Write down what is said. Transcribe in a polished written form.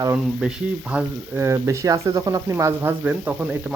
কারণ বেশি আছে যখন আপনি মাছ ভাজবেন তখন এটা।